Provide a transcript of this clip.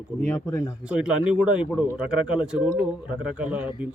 So ఇట్లా అన్నీ కూడా ఇప్పుడు రకరకాల చెరువులు రకరకాల దీంతో.